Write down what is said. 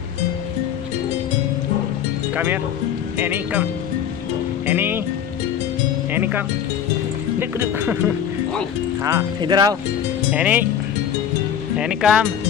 Come here Annie, come Annie, Annie come. हाँ इधर आओ Annie, Annie come.